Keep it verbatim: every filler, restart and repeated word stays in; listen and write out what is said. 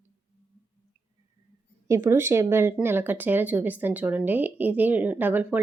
ఇప్పుడు షేప్ బెల్ట్ని ఎలా కట్ చేయాలో చూపిస్తాను చూడండి. ఇది డబల్ ఫోల్డ్.